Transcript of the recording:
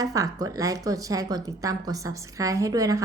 ฝากกดไลค์ กดแชร์ กดติดตาม กด Subscribe ให้ด้วยนะคะ